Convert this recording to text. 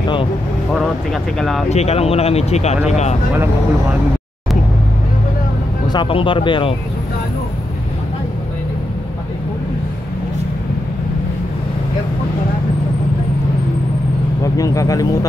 So, Puro chika-chika lang. Chika lang muna kami, chika, chika. Walang kabuluhan. Usapang barbero. Huwag niyong kakalimutan.